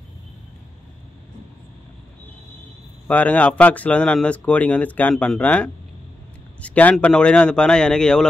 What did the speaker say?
பாருங்கள், அப்பாக்ஸில் வந்து நான் வந்து கோடிங் வந்து ஸ்கேன் பண்ணுறேன். ஸ்கேன் பண்ண உடனே வந்து பார்த்தீங்கன்னா எனக்கு எவ்வளோ